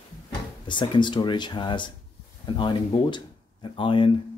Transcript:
The second storage has an ironing board, an iron,